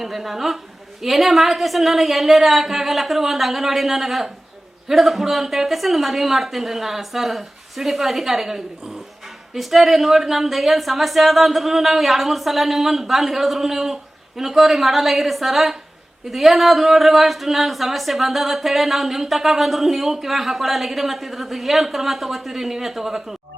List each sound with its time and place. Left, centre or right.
0.0 s speech: centre